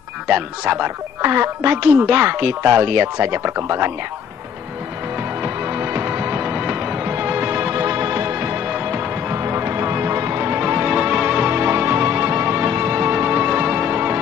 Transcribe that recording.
Dan sabar. Baginda. Kita lihat saja perkembangannya.